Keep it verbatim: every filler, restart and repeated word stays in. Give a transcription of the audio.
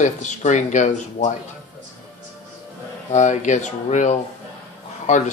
If the screen goes white. Uh, it gets real hard to